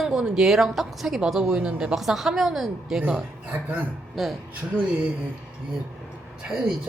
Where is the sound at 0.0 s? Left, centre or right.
Centre.